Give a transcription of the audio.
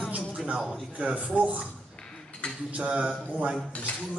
YouTube kanaal. Ik vlog, ik doe het online streamen.